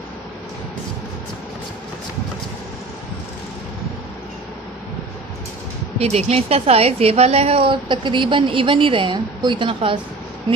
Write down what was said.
ये देख लें, इसका साइज़ ये वाला है और तकरीबन इवन ही रहे हैं, कोई इतना ख़ास।